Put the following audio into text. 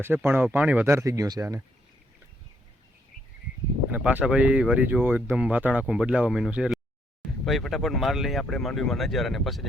છે, પણ પાણી વધારે થઈ ગયું છે આને. અને પાછા ભાઈ વરી જો એકદમ વાતાવરણ આખું બદલાવા માંડ્યું છે. એટલે ભાઈ ફટાફટ માર લઈએ આપણે માંડવીમાં નજર અને પછી.